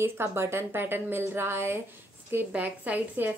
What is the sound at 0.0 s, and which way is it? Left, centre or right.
A woman's voice, right.